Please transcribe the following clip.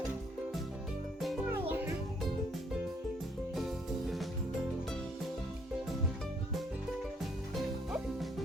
อะไรอะคะ